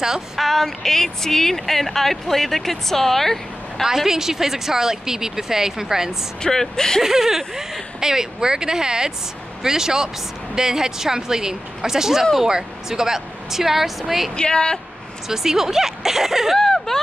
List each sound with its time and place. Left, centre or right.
0.4 s a woman's voice: centre
3.8 s speech: centre
6.4 s a woman's voice: centre
7.0 s speech: centre
14.3 s a woman's voice: left
15.2 s speech: centre
16.5 s a sound: centre